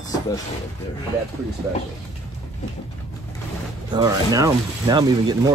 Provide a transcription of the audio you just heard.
Special right there. That's pretty special. All right, now I'm even getting more.